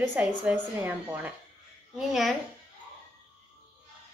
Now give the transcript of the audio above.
ഒരു സൈസ് വൈസിൽ ഞാൻ പോണേ. ഇനി ഞാൻ.